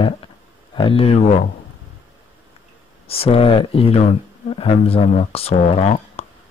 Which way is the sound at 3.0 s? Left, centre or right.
Left.